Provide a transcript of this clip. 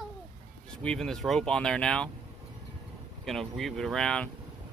Just weaving this rope on there now. Gonna weave it around.